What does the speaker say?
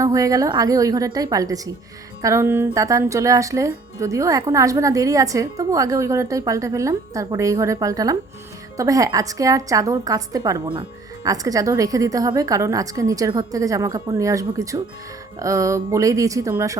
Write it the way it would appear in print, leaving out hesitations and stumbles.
হয়ে গেল। আগে ওই ঘরেরটাই পাল্টেছি, কারণ তাতান চলে আসলে, যদিও এখন আসবে না, দেরি আছে, তবু আগে ওই ঘরেরটাই পাল্টে ফেললাম, তারপরে এই ঘরে পাল্টালাম। তবে হ্যাঁ, আজকে আর চাদর কাচতে পারবো না, আজকে চাদর রেখে দিতে হবে, কারণ আজকে নিচের ঘর থেকে জামা কাপড় নিয়ে আসবো কিছু, বলেই দিয়েছি তোমরা।